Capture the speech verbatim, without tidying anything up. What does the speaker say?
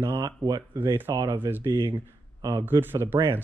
Not what they thought of as being uh, good for the brand.